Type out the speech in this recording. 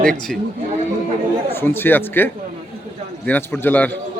দেখছি, শুনছি আজকে দিনাজপুর জেলার।